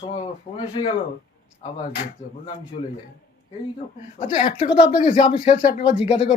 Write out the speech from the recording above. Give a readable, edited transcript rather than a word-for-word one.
সময় ফোন এসে গেল, আবার যেতে হবে, আমি চলে যাই, এইরকম। আচ্ছা, একটা কথা আপনাকে আমি শেষে একটা কথা জিজ্ঞাসা।